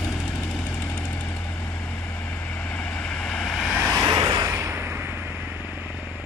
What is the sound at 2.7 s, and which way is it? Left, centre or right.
Vehicle, centre.